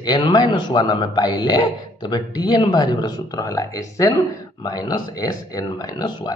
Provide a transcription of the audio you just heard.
N minus 1 ଆମେ ପାଇଲେ, ତେବେ TN ବାହାରିବାର ସୂତ୍ର ହେଲା SN minus SN minus 1।